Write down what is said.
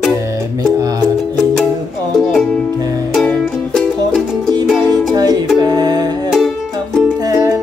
แต่ไม่อาจให้ยืมอ้อมแขนคนที่ไม่ใช่แฟนทำแทน